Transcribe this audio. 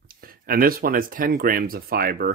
And this one has 10 grams of fiber.